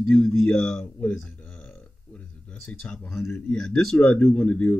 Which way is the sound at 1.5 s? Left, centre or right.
Left.